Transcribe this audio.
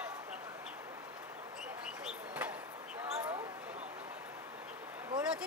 无啦，这。